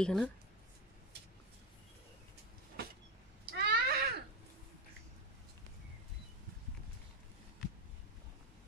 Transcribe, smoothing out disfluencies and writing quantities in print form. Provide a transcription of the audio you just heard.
है ना।